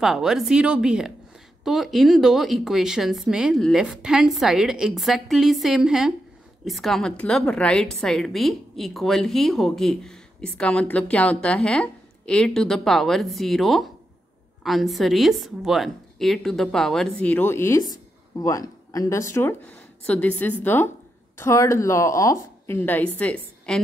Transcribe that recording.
Power 0 भी है। तो इन दो इक्वेशंस में left hand side exactly same है, इसका मतलब राइट साइड भी इक्वल ही होगी। इसका मतलब क्या होता है, a to the power 0 answer is 1, a to the power 0 is 1। Understood? So this is the third law of indices.